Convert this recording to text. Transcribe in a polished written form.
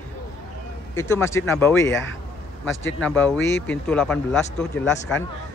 Itu Masjid Nabawi ya. Masjid Nabawi pintu 18 tuh jelas kan.